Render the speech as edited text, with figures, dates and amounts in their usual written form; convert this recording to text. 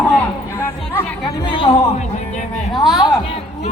งานนี้แม่ก็หอม เนาะ